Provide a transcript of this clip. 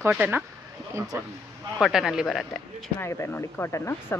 ಕಾಟನ್ನ ಕಾಟನಲ್ಲಿ ಬರುತ್ತೆ. ಚೆನ್ನಾಗಿದೆ ನೋಡಿ ಕಾಟನ್ನ.